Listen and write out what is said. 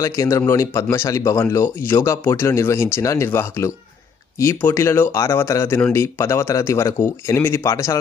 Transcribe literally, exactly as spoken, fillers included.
కేంద్రంలోని పద్మశాలి భవన్లో యోగా పోటీలు నిర్వహించిన నిర్వాహకులు. ఈ పోటీలలో ఆరవ తరగతి నుండి పదవ తరగతి వరకు ఎనిమిది పాఠశాలల.